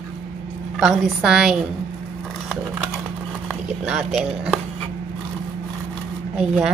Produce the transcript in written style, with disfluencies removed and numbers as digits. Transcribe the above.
Pang design. So, dikit natin. Ayan.